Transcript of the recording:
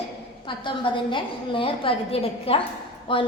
19-ന്റെ നേർ പകുതി എടുക്കുക.